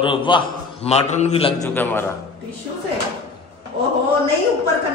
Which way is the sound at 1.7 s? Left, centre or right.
Centre.